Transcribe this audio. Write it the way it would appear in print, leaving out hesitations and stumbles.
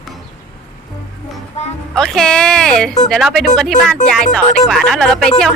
โอเค เดี๋ยวเราไปดูกันที่บ้านยายต่อดีกว่าเนาะเราไปเที่ยว